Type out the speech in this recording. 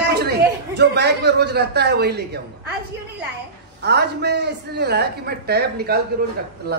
कुछ नहीं, जो बैग में रोज रहता है वही लेके आऊंगा। आज क्यों नहीं लाए? आज मैं इसलिए लाया कि मैं टैब निकाल के रोज।